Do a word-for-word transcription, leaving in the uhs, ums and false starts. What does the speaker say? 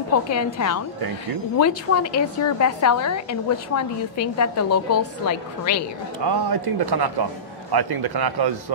Poke in town. Thank you. Which one is your bestseller, and which one do you think that the locals like crave? Uh, I think the Kanaka. I think the Kanaka is.